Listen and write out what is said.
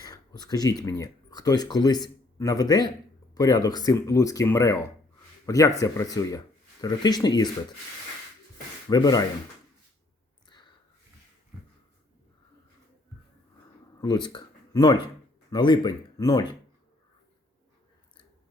От скажіть мені, хтось колись наведе порядок з цим луцьким МРЕО? От як це працює? Теоретичний іспит. Вибираємо. Луцьк. 0. На липень 0.